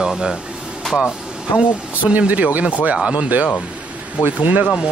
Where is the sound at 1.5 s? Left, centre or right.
Left.